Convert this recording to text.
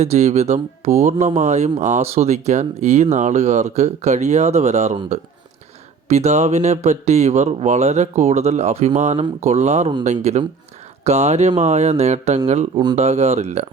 ജീവിതം പൂർണ്ണമായും ആസ്വദിക്കാൻ ഈ നാളുകാർക്ക് കഴിയാതെ വരാറുണ്ട്. പിതാവിനെപ്പറ്റി ഇവർ വളരെ കൂടുതൽ അഭിമാനം കൊള്ളാറുണ്ടെങ്കിലും കാര്യമായ നേട്ടങ്ങൾ ഉണ്ടാകാറില്ല.